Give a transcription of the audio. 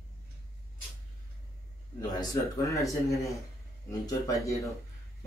మనిషిని పట్టుకొని నడిచాను కానీ నుంచొని పని చేయడం.